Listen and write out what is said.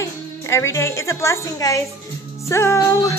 Every day is a blessing, guys. So.